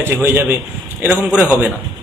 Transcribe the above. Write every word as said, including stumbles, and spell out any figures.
আছে, হয়ে যাবে, এরকম করে হবে না।